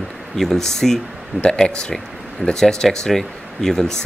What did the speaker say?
You will see the X-ray. In the chest X-ray, you will see.